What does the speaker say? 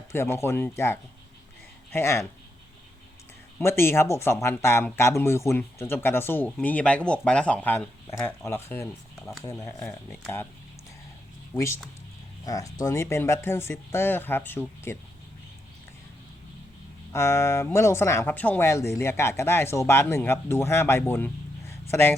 เผื่อบางคนอยาก ให้อ่าน เมื่อตีครับบวก 2,000 ตามการ์ดบนมือคุณ จนจบการต่อสู้ มีกี่ใบก็บวกใบละ 2,000 นะฮะ Oracle Oracle นะฮะเมการ์ด Wish ตัวนี้เป็น Battle Sister ครับชูเกต เมื่อลงสนามครับช่อง van หรือ rear guard ก็ได้ soul blast 1ครับ ดู 5 ใบบน แสดง